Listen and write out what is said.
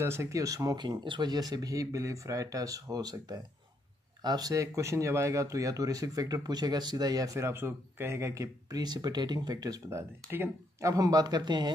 जा सकती है और स्मोकिंग, इस वजह से भी ब्लेफराइटिस हो सकता है। आपसे क्वेश्चन जब आएगा तो या तो रिस्क फैक्टर पूछेगा सीधा, या फिर आपसे कहेगा कि प्रीसिपिटेटिंग फैक्टर्स बता दें, ठीक है ना। अब हम बात करते हैं।